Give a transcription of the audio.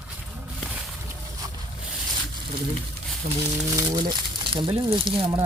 ഇഷ്ടംപോലെ ചെമ്പല്ലി ഉദ്ദേശിക്കുന്നത് നമ്മുടെ.